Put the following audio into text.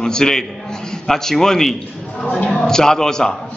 么之类的。那请问你差多少？